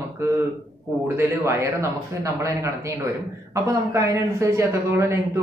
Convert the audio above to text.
നമുക്ക് കൂടുതൽ വയർ നമ്മളതിനെ കണക്ട് ചെയ്യേണ്ടി വരും. അപ്പോൾ നമുക്ക് അതിനനുസരിച്ച് എത്രത്തോളം ലെങ്ത്.